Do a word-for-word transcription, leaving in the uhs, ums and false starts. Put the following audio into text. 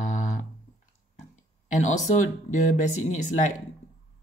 Uh, and also the basic needs like.